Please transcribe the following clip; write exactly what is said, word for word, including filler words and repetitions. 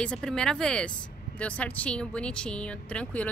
A primeira vez, deu certinho, bonitinho, tranquilo.